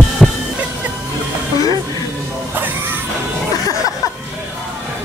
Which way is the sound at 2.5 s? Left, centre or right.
Right.